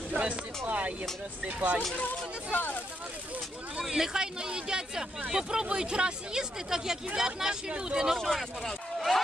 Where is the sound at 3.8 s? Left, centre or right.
Centre.